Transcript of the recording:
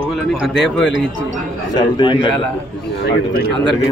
ఒక దీపం వెలిగించి ఈవేళ అందరికీ.